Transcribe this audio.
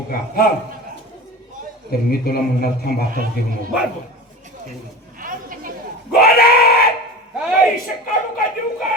का? हा. तर मी तुला म्हणणार, थांब, आताच देऊ नको. बर बर. गोरा, पैसे काढू का देऊ का?